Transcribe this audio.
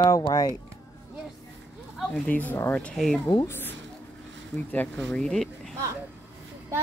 All white. Yes. And these are our tables. We decorated.